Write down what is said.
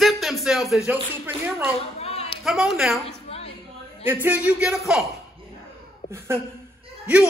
Themselves as your superhero. Come on now. Until you get a car. You